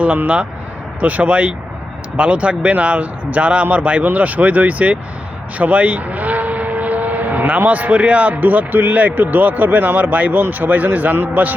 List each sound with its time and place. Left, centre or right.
1.0 s speech: right
5.5 s vehicle: right
7.6 s speech: right
8.4 s speech: right